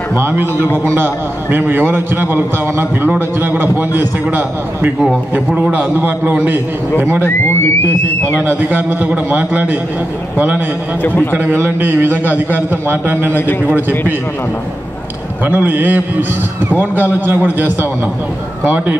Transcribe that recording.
మా మీద చూపకుండా మేము ఎవరు వచ్చినా పలుకుతామన్నా, పిల్లోడు వచ్చినా కూడా ఫోన్ చేస్తే కూడా మీకు ఎప్పుడు కూడా అందుబాటులో ఉండి ఎమ్మటే ఫోన్ లిఫ్ట్ చేసి ఫలానా అధికారులతో కూడా మాట్లాడి ఫలాని ఇక్కడ వెళ్ళండి, ఈ విధంగా అధికారితో మాట్లాడినని చెప్పి కూడా చెప్పి పనులు ఏ ఫోన్ కాల్ వచ్చినా కూడా చేస్తూ ఉన్నాం. కాబట్టి.